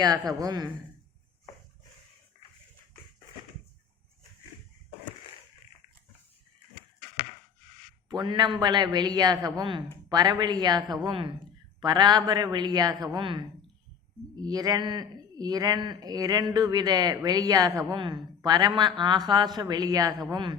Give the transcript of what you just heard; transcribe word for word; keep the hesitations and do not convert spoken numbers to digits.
யாகவும் பொன்னம்பல வெளியாகவும் பரவெளியாகவும் பராபர வெளியாகவும் இரண் இரண் இரண்டுவித வெளியாகவும் பரம ஆகாச வெளியாகவும்.